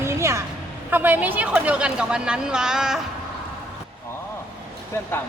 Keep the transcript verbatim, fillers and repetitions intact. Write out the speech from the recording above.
นี้เนี่ยทำไมไม่ใช่คนเดียวกันกับวันนั้นวะ อ๋อ เพื่อนต่าง